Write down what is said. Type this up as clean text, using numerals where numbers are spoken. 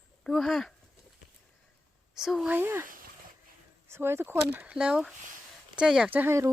ดูค่ะ สวยอะสวยทุกคนแล้วจะอยากจะให้รู้